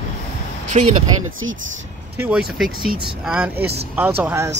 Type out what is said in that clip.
Three independent seats, two Isofix seats, and it also has